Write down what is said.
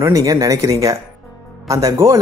நீங்க நினைக்கிறீங்க. அந்த கோலை